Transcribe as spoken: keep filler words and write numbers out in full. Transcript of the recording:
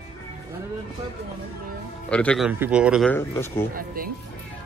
Are they taking people orders right here? That's cool. I think.